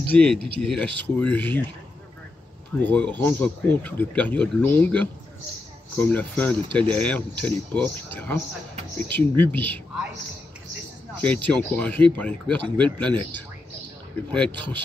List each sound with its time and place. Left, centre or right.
0.1 s speech: centre
2.8 s speech: centre
11.1 s speech: centre